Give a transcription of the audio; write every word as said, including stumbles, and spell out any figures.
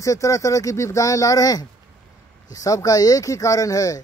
से तरह तरह की विपदाएं ला रहे हैं। सबका एक ही कारण है।